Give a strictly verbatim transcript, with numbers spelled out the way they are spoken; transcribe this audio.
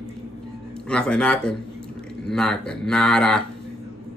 When I say nothing, nothing, nada.